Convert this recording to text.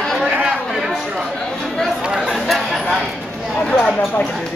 4.5 minutes strong. I'm proud enough I can do.